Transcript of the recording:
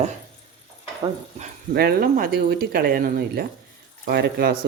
അപ്പം വെള്ളം അധികം ഊറ്റിക്കളയാനൊന്നുമില്ല. അര ഗ്ലാസ്.